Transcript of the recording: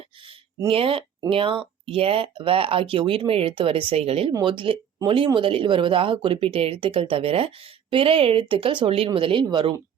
ஞ, ஞ, ய, வ ஆகிய உயிர்மெய் எழுத்து வரிசைகளில் மொழி முதலில் வருவதாக குறிப்பிட்ட எழுத்துக்கள் தவிர பிற எழுத்துக்கள் சொல்லின் முதலில் வரும்.